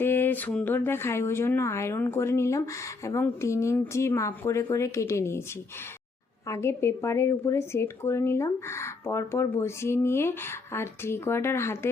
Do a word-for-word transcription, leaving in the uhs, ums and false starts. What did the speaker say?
সুন্দর দেখায়, ওই জন্য আয়রন করে নিলাম এবং তিন ইঞ্চি মাপ করে করে কেটে নিয়েছি। আগে পেপারের উপরে সেট করে নিলাম, পরপর বসিয়ে নিয়ে আর থ্রি কোয়ার্টার হাতে।